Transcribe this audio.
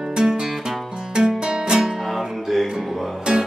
암댕과.